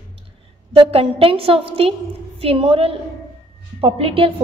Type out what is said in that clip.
The contents of the femoral popliteal